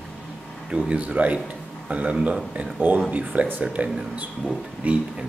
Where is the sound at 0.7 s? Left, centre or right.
Right.